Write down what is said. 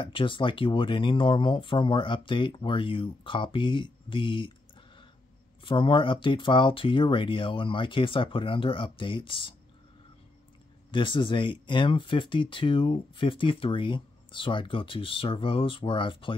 Just like you would any normal firmware update where you copy the firmware update file to your radio. In my case, I put it under updates. This is a M5253, so I'd go to servos where I've placed